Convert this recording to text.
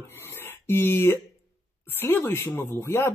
И следующий Мавлух, я